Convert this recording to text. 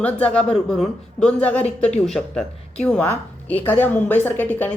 जागा भरून दोन जागा रिक्त ठेवू शकतात किंवा एखाद्या मुंबईसारख्या ठिकाणी.